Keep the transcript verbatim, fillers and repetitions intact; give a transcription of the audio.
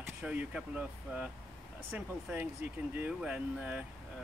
Show you a couple of uh, simple things you can do and uh,